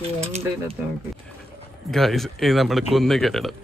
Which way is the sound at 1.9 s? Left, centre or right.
Centre.